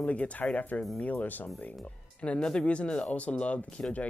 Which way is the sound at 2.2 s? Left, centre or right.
Centre.